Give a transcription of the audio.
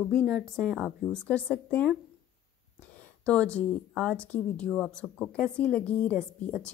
भी नट्स हैं आप यूज़ कर सकते हैं। तो जी आज की वीडियो आप सबको कैसी लगी, रेसिपी अच्छी।